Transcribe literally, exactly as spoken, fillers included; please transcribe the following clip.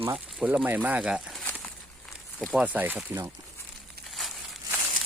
มะผลไม้มากอะ พ่อใส่ครับพี่น้อง